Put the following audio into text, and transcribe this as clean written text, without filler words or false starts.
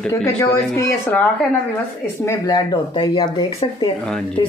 क्योंकि जो इसकी ये सुराख है ना बस इसमें ब्लड होता है, ये आप देख सकते हैं। तो।